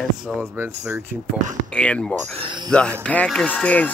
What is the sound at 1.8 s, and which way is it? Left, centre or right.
Speech, centre.